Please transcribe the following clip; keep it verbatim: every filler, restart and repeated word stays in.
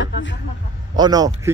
Oh no, she.